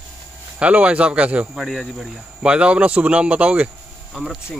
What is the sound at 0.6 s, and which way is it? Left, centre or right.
Speech, centre.